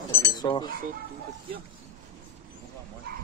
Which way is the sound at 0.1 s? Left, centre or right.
Centre.